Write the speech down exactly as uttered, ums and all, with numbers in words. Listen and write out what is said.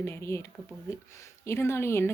நிறைய இருக்க போகுது. இருந்தாலும் என்ன.